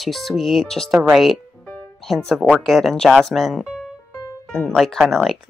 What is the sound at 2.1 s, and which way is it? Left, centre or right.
Speech, centre.